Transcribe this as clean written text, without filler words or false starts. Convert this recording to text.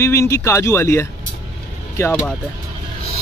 भी इनकी काजू वाली है, क्या बात है।